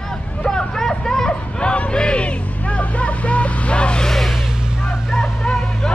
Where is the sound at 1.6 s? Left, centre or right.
Left.